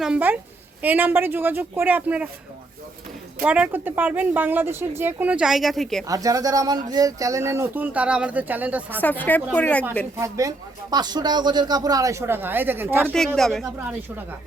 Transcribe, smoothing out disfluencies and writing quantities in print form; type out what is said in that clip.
Number, এই নাম্বারে যোগাযোগ করে আপনারা অর্ডার করতে পারবেন বাংলাদেশের যে কোনো জায়গা থেকে। আর যারা যারা আমাদের চ্যানেলে নতুন, তারা আমাদের চ্যানেলটা সাবস্ক্রাইব করে রাখবেন। থাকবেন। 500 টাকা গজের কাপড় 250 টাকা। এই দেখেন, 400 টাকা অর্ধেক দামে। গজের কাপড় 250 টাকা।